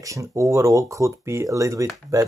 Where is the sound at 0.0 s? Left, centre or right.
Right.